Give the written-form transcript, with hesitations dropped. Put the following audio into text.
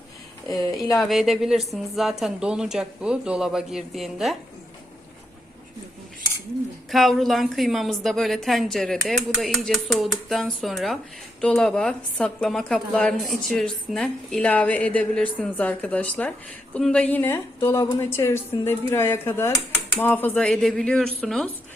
İlave edebilirsiniz. Zaten donacak bu dolaba girdiğinde. Kavrulan kıymamız da böyle tencerede. Bu da iyice soğuduktan sonra dolaba saklama kaplarının içerisine ilave edebilirsiniz arkadaşlar. Bunu da yine dolabın içerisinde bir aya kadar muhafaza edebiliyorsunuz.